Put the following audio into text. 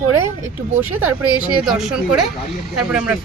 করে একটু বসে তারপরে এসে দর্শন করে তারপরে আমরা।